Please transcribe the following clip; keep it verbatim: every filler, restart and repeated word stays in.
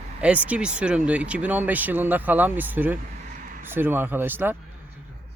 Eski bir sürümdü. iki bin on beş yılında kalan bir sürü sürüm arkadaşlar.